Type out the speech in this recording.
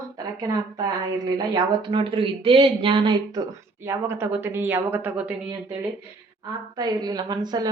ತರಕ್ಕೇನೆ ಆಗ್ತಾ ಇರಲಿಲ್ಲ. ಯಾವತ್ತು ನೋಡಿದರೂ ಇದೇ ಜ್ಞಾನ ಇತ್ತು, ಯಾವಾಗ ತಗೋತೀನಿ ಯಾವಾಗ ತಗೋತೀನಿ ಅಂತೇಳಿ ಆಗ್ತಾ ಇರಲಿಲ್ಲ. ಮನಸ್ಸಲ್ಲಿ.